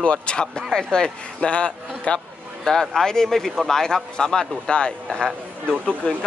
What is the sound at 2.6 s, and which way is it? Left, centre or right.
Speech, centre.